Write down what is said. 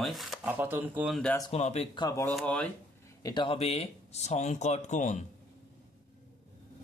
আপাতন কোণ ড্যাশ কোণ অপেক্ষা বড় হয়, এটা হবে সংকট কোণ।